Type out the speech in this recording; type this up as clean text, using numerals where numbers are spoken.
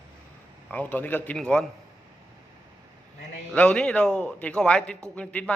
เอาตอนนี้ก็กินก่อน เรานี่เราติดก็ไว้ติดคุกนี่ติดมา